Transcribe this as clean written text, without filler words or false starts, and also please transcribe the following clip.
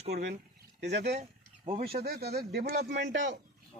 করবেন যে যাতে ভবিষ্যতে তাদের ডেভেলপমেন্টটা।